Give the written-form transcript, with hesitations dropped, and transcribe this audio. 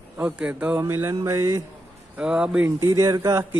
Okay, तो मिलन भाई अब इंटीरियर का।